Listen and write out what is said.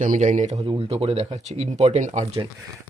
আমি জানি না, এটা হয়তো উল্টো করে দেখাচ্ছি, ইম্পর্টেন্ট আর্জেন্ট।